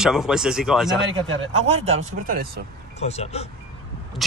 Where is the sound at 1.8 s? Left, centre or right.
Right.